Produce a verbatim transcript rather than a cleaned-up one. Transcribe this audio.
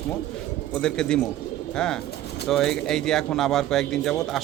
ওদেরকে দিমু। হ্যাঁ, তো এই এই যে এখন আবার কয়েকদিন যাবৎ।